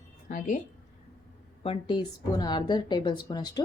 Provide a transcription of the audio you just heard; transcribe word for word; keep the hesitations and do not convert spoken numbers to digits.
ಹಾಗೆ one tea spoon, ಅರ್ಧ table ಸ್ಪೂನಷ್ಟು.